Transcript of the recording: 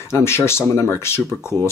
And I'm sure some of them are super cool.